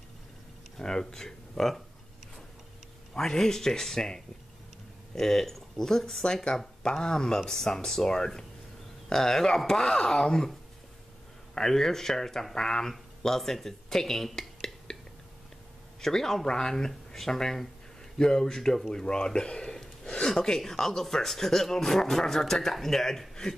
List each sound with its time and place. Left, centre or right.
0.7 s speech: centre
3.2 s speech: centre
11.5 s speech: centre
16.0 s speech: centre